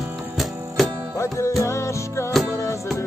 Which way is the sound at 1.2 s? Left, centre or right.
Left.